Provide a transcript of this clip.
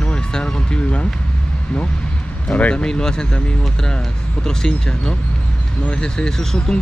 ¿No? Estar contigo, Iván, ¿no? Como también lo hacen también otros hinchas, ¿no? No, eso es un